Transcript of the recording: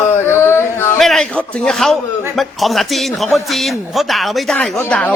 ไม่ไรเขาถึงจะเขามันของภาษาจีนของคนจีนเขาด่าเราไม่ได้เขาด่าเรา。